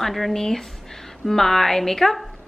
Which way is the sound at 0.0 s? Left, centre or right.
Centre.